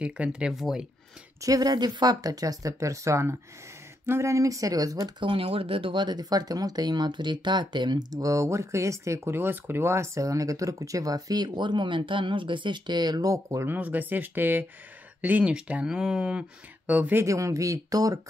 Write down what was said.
Între voi. Ce vrea de fapt această persoană? Nu vrea nimic serios. Văd că uneori dă dovadă de foarte multă imaturitate, ori că este curios, curioasă în legătură cu ce va fi, ori momentan nu-și găsește locul, nu-și găsește liniștea, nu vede un viitor.